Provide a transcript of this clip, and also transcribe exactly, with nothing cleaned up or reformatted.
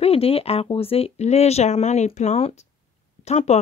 Peut aider à arroser légèrement les plantes temporairement.